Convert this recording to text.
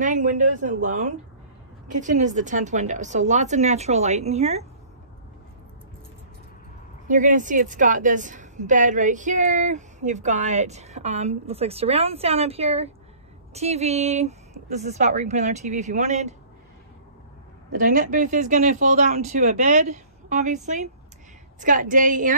9 windows alone. Kitchen is the 10th window, so lots of natural light in here. You're gonna see it's got this bed right here. You've got, looks like surround sound up here, TV. This is the spot where you can put in their TV if you wanted. The dinette booth is gonna fold out into a bed, obviously. It's got day and